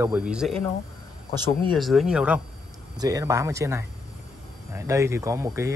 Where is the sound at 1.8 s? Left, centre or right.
Centre.